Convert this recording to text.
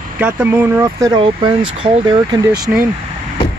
Got the moonroof that opens, cold air conditioning.